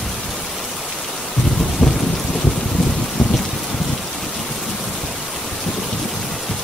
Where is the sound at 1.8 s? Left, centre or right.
Centre.